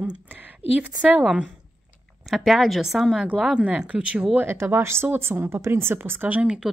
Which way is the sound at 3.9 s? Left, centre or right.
Right.